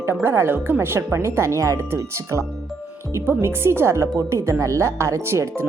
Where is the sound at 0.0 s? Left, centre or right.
Right.